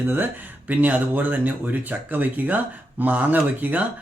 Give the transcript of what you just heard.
പിന്നെ അതുപോലെ തന്നെ ഒരു ചക്ക വയ്ക്കുക, മാങ്ങ വയ്ക്കുക.